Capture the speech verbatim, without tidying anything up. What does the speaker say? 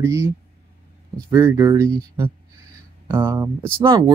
It's very dirty. Um, it's not